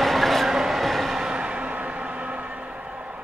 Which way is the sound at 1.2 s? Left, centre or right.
Right.